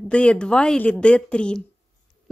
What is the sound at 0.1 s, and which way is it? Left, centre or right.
Speech, left.